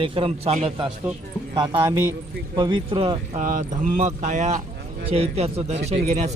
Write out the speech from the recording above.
कार्यक्रम चालत असतो. तर आता आम्ही पवित्र धम्मकाया चैत्याचं दर्शन घेण्यासाठी.